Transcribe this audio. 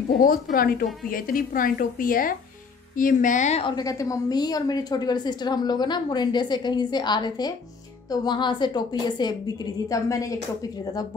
बहुत पुरानी टोपी है, इतनी पुरानी टोपी है ये। मैं और क्या कहते हैं मम्मी और मेरी छोटी वाली सिस्टर, हम लोग ना मोरिंडे से कहीं से आ रहे थे, तो वहाँ से टोपी ऐसे बिक्री थी, तब मैंने एक टोपी खरीदा था।